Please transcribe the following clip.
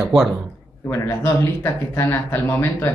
Acuerdo. Y bueno, las dos listas que están hasta el momento.